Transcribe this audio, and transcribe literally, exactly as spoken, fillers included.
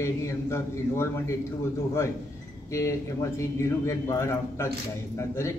એની અંદર ઇન્વોલ્વમેન્ટ એટલું બધું હોય કે એમાંથી નીલુબેન બહાર આવતા જ જાય એમના દરેક.